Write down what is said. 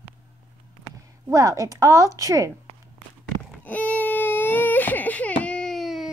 Well, it's all true.